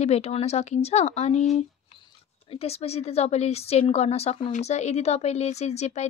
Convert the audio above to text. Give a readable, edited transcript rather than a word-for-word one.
भेटाउन सकिन्छ। अनि त्यसपछि त तपाईँले सेन्ड गर्न सक्नुहुन्छ। यदि तपाईँले चाहिँ जे पाए।